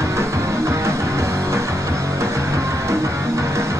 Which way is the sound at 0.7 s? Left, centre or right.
Right.